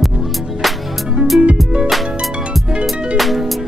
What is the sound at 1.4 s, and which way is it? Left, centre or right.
Music, right.